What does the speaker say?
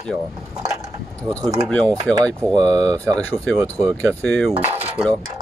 Votre gobelet en ferraille pour faire réchauffer votre café ou chocolat.